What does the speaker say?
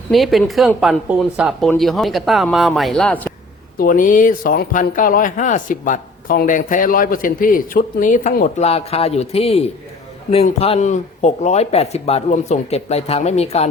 นี่เป็นเครื่องปั่นปูนสาปูนยี่ห้อนิกาต้ามาใหม่ล่าสุด ตัวนี้ 2,950 บาท ทองแดงแท้ 100%พี่ ชุดนี้ทั้งหมดราคาอยู่ที่ 1,680 บาท รวมส่งเก็บปลายทางไม่มีการ